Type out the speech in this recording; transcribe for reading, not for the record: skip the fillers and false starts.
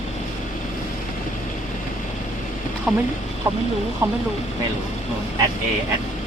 เขาไม่รู้เขาไม่รู้ ไม่รู้นู่น at A at.